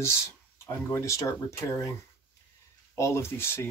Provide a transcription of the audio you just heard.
I'm going to start repairing all of these seams.